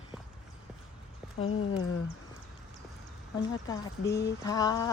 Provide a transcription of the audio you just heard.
เออ บรรยากาศดีค่ะ